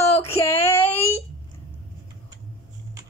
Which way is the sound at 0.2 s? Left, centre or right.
Centre.